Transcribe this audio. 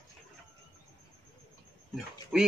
Uy.